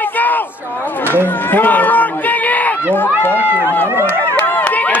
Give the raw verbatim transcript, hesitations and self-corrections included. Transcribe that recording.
Go! Lane four Come on, Rourke, dig in! Rourke Barker. Dig in!